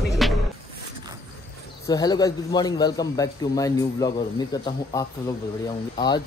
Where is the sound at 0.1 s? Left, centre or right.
Centre.